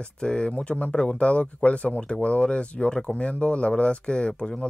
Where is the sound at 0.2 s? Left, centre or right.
Left.